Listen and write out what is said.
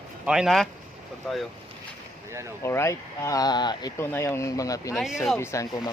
Okay na? Saan tayo? Ayan o. Alright, ito na yung mga pinagservisan ko.